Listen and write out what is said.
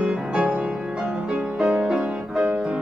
(no speech)